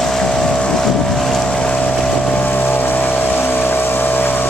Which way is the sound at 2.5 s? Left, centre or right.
Left.